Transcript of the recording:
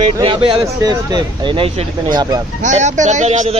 यहाँ पे step step. अरे नहीं, स्टेप पे नहीं, यहाँ पे आप। हाँ, यहाँ पे। सर, यहाँ।